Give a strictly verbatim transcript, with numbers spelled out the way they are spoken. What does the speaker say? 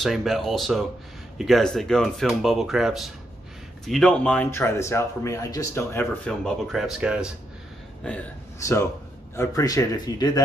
Same bet also, you guys that go and film bubble craps, if you don't mind, try this out for me. I just don't ever film bubble craps, guys. Yeah. So I appreciate it if you did that.